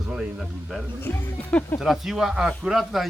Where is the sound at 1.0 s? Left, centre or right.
Left.